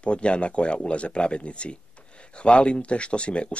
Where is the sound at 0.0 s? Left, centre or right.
Left.